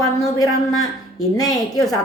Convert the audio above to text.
വന്നു പിറന്ന ഇന്നേക്കു.